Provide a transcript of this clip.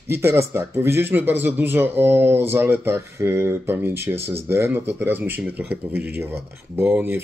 I teraz tak, powiedzieliśmy bardzo dużo o zaletach pamięci SSD, no to teraz musimy trochę powiedzieć o wadach, bo nie